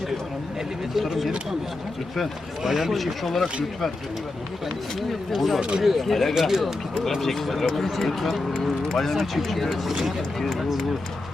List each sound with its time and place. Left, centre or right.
0.9 s speech: centre
2.6 s speech: centre
2.9 s speech: centre
4.9 s speech: centre
5.5 s speech: right
5.8 s speech: centre
6.5 s speech: centre
7.2 s speech: centre